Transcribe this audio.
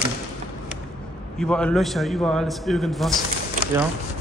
Überall Löcher, überall ist irgendwas. Ja.